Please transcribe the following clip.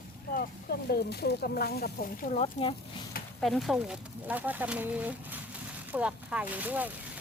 ก็เครื่องดื่มชูกำลังกับผงชูรสไง เป็นสูตรแล้วก็จะมี เปลือกไข่ด้วย